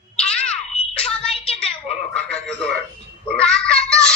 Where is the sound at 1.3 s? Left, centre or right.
Left.